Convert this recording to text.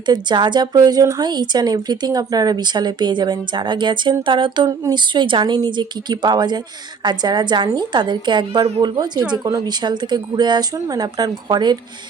যা যা প্রয়োজন হয় each and everything আপনারা বিশালে পেয়ে যাবেন। যারা গেছেন তারা তো নিশ্চয়ই জানেনই যে কী কী পাওয়া যায়, আর যারা যাননি তাদেরকে একবার বলবো যে যে কোনো বিশাল থেকে ঘুরে আসুন, মানে আপনার ঘরের।